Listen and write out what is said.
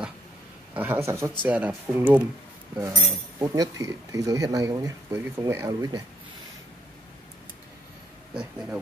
Hãng sản xuất xe đạp khung nhôm tốt nhất thì thế giới hiện nay các bác nhé, với cái công nghệ Alloy này. Đây là.